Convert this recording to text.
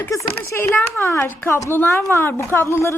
Arkasında şeyler var, kablolar var. Bu kabloları